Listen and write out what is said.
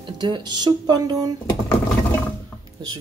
De soeppan doen. Dus.